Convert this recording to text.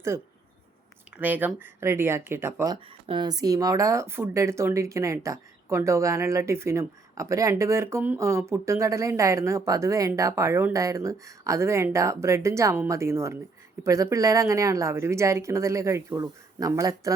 വേഗം റെഡിയാക്കിയിട്ട്. അപ്പോൾ സീമ അവിടെ ഫുഡ് എടുത്തുകൊണ്ടിരിക്കണേ കേട്ടോ, കൊണ്ടുപോകാനുള്ള ടിഫിനും. അപ്പോൾ രണ്ടുപേർക്കും പുട്ടും കടല ഉണ്ടായിരുന്നു. അപ്പോൾ അത് വേണ്ട, പഴം ഉണ്ടായിരുന്നു, അത് വേണ്ട, ബ്രെഡും ജാമും മതി എന്ന് പറഞ്ഞ്. ഇപ്പോഴത്തെ പിള്ളേർ അങ്ങനെയാണല്ലോ, അവർ വിചാരിക്കണതല്ലേ കഴിക്കുള്ളൂ. നമ്മളെത്ര.